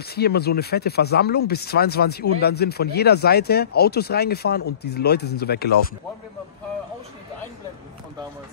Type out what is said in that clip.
Hier immer so eine fette Versammlung bis 22 Uhr und dann sind von jeder Seite Autos reingefahren und diese Leute sind so weggelaufen. Wollen wir mal ein paar Ausschnitte einblenden von damals?